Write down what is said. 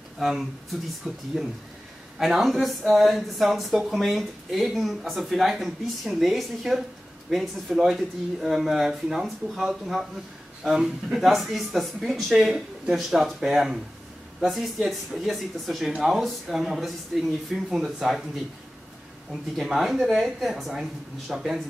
Zu diskutieren. Ein anderes interessantes Dokument, eben, also vielleicht ein bisschen leslicher, wenigstens für Leute, die Finanzbuchhaltung hatten, das ist das Budget der Stadt Bern. Das ist jetzt, hier sieht das so schön aus, aber das ist irgendwie 500 Seiten dick. Und die Gemeinderäte, also eigentlich in der Stadt Bern sind